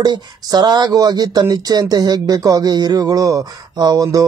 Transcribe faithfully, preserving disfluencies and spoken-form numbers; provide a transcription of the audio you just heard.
ನೋಡಿ, ಸರಾಗವಾಗಿ ತನ್ನ ಇಚ್ಛೆಯಂತೆ ಹೇಗೆ ಬೇಕೋ ಹಾಗೆ ಇರುವೆಗಳು ಒಂದು.